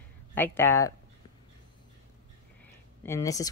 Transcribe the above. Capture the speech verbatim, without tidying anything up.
Like that. And this is